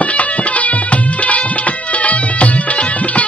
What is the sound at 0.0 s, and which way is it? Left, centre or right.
Music, left.